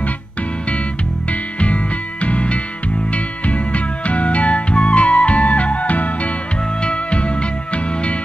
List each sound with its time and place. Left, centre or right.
1.3 s music: left
6.8 s music: left